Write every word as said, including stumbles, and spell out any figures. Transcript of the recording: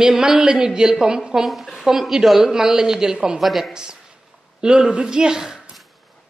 Mais man la ñu jël comme comme comme idole, man la ñu jël comme vedette. Loolu du jeex.